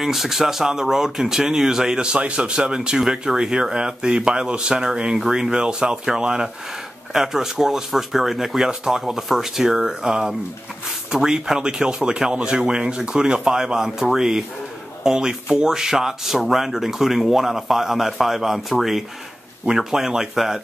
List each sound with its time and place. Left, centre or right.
0.0 s speech: centre
15.4 s speech: centre